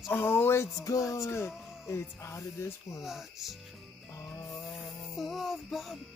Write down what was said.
Oh, it's good. It's out of this world. Oh.